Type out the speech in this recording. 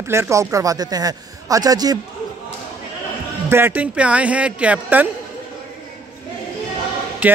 Player को out करवा देते हैं। अच्छा जी, बैटिंग पे आए हैं कैप्टन।